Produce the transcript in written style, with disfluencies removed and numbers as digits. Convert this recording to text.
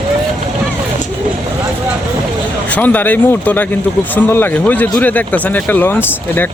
সন্ধ্যার এই মুহূর্তটা কিন্তু খুব সুন্দর লাগে। ওই যে দূরে দেখতেছেন একটা লঞ্চ, এটা।